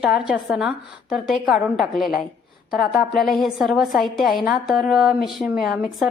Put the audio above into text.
Starch असतं ना, तर ते काढून टाकलेलं आहे. तर आता आपल्याला हे सर्व साहित्य आहे ना, तर मिक्सर.